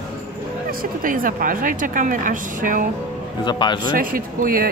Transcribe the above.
To się tutaj zaparza i czekamy, aż się zaparzy. Przesitkuje.